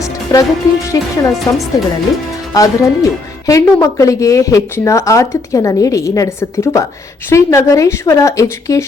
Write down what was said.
ಪ್ರಗತಿ ಶಿಕ್ಷಣ ಸಂಸ್ಥೆಗಳಲ್ಲಿ, ಅದರಲ್ಲಿಯೂ ಹೆಣ್ಣು ಮಕ್ಕಳಿಗೆ ಹೆಚ್ಚಿನ ಆದ್ಯತೆಯನ್ನು ನೀಡಿ ನಡೆಸುತ್ತಿರುವ ಶ್ರೀ ನಗರೇಶ್ವರ ಎಜುಕೇಶನ್.